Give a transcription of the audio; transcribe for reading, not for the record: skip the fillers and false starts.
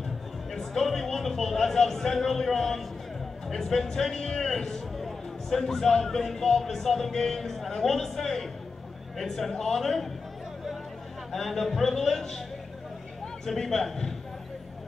It's going to be wonderful. As I've said earlier on, it's been 10 years since I've been involved with Southern Games, and I want to say it's an honor and a privilege to be back.